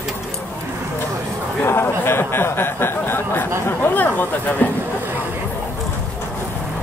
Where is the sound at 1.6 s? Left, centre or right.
Left.